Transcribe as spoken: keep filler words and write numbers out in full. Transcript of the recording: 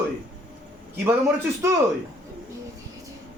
কিভাবে মরেছিস তুই?